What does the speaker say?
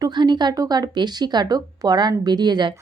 একটুখানি কাটুক আর বেশি কাটুক, পরাণ বেরিয়ে যায়।